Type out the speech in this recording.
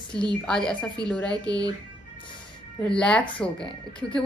Sleep. आज ऐसा feel हो रहा है कि रिलैक्स हो गए, क्योंकि।